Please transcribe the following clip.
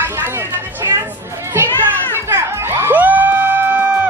Y'all need another chance? Team girl, team girl. Woo!